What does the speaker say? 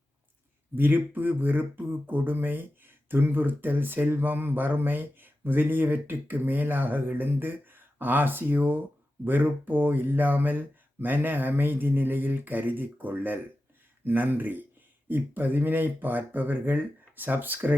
விருப்பு வெறுப்பு, கொடுமை, துன்புறுத்தல், செல்வம், வறுமை முதலியவற்றுக்கு மேலாக எழுந்து ஆசையோ வெறுப்போ இல்லாமல் மன அமைதி நிலையில் கருதி கொள்ளல். நன்றி. இப்பதிவினை பார்ப்பவர்கள் சப்ஸ்கிரைப்.